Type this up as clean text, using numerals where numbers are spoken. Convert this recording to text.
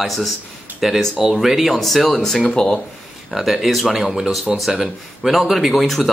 Devices that is already on sale in Singapore that is running on Windows Phone 7. We're not going to be going through the